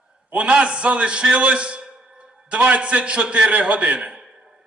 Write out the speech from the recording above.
У нас залишилось 24 години.